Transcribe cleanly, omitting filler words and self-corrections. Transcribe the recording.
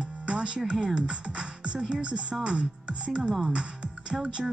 Wash your hands. So here's a song, sing along. Tell germs.